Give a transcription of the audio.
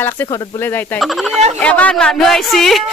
লাগছে ঘৰত বোলে যাই তাই। এবাৰ মানুহ আহিছি।